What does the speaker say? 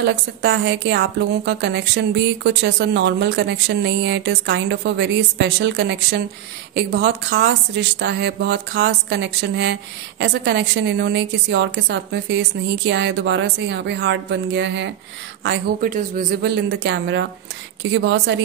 लग सकता है कि आप लोगों का कनेक्शन भी कुछ ऐसा नॉर्मल कनेक्शन नहीं है। It is kind of a very special connection. एक बहुत ख़ास रिश्ता है, बहुत ख़ास कनेक्शन है। ऐसा कनेक्शन इन्होंने किसी और के साथ में फेस नहीं किया है। दोबारा से यहाँ पे हार्ट बन गया है। I hope it is visible in the camera, क्योंकि बहुत सारी।